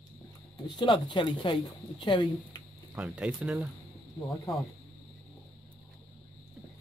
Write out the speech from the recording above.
We still have the cherry cake. The cherry. I don't taste vanilla. No, I can't.